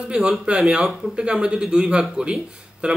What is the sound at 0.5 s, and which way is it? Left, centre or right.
A man's voice, centre.